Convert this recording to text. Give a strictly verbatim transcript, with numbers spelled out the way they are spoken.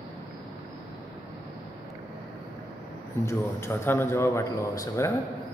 જુઓ, ચોથાનો જવાબ આટલો આવશે, બરાબર.